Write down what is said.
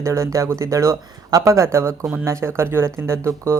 ಎದ್ದಳಂತೆ ಆಗುತ್ತಿದ್ದಳು. ಅಪಘಾತಕ್ಕೂ ಮುನ್ನ ಖರ್ಜೂರ ತಿಂದದ್ದಕ್ಕೂ.